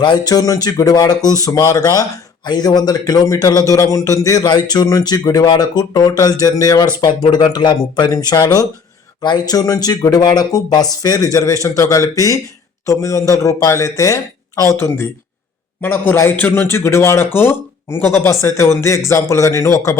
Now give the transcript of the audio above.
రాయచూర్ నుంచి గుడివాడకు సుమారుగా 500 కిలోమీటర్ల దూరం ఉంటుంది. రాయచూర్ నుంచి గుడివాడకు total journey hours 13 గంటల 30 నిమిషాలు. రాయచూర్ నుంచి గుడివాడకు బస్ ఫేర్ రిజర్వేషన్తో కలిపి 900 రూపాయలు అయితే అవుతుంది. మనకు రాయచూర్ నుంచి గుడివాడకు ఇంకొక బస్ అయితే ఉంది. ఎగ్జాంపుల్గా నేను ఒక